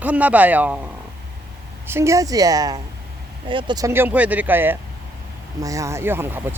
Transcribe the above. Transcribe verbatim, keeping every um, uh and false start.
컸나봐요. 신기하지? 이것도 전경 보여드릴까요? 마야, 이거 한번 가보자.